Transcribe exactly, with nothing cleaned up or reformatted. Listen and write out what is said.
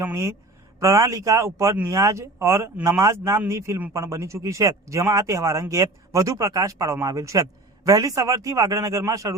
ઉજવણી પ્રણાલિકા ઉપર નિયાજ ઓર નમાઝ નામની ફિલ્મ પણ બની ચૂકી છે, જેમાં આ તહેવાર અંગે વધુ પ્રકાશ પાડવામાં આવેલ છે. વહેલી સવારથી વાગરાનગરમાં શરૂ.